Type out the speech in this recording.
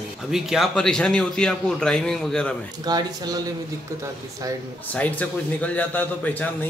अभी क्या परेशानी होती है आपको ड्राइविंग वगैरह में? गाड़ी चलाने में दिक्कत आती है, साइड में। साइड से कुछ निकल जाता है तो पहचान नहीं।